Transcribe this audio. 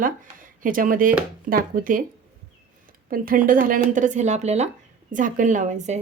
ह्याच्यामध्ये दाखवते, पण थंड झाल्यानंतरच ह्याला आपल्याला झाकण लावायचं आहे.